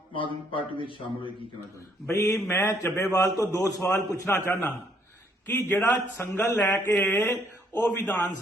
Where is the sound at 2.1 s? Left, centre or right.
Left.